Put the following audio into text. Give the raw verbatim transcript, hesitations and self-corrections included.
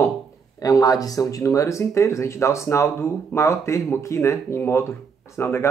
Bom, é uma adição de números inteiros, a gente dá o sinal do maior termo aqui, né, em módulo, sinal negativo.